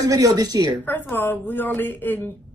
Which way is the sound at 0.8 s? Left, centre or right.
Left.